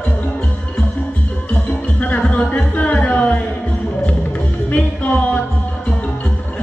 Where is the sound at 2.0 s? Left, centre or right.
Left.